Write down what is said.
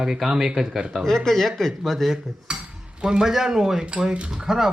બાકી કામ એક જ કરતા હોય. એક જ, એક જ, બધે એક જ. કોઈ મજાનું હોય, કોઈ ખરાબ.